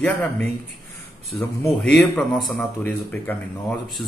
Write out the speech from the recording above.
Diariamente. Precisamos morrer para a nossa natureza pecaminosa,